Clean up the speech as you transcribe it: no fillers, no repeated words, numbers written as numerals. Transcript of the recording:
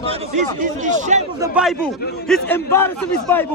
He's ashamed of the Bible. He's embarrassed of his Bible.